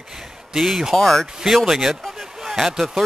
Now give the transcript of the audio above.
D. Hart fielding it at the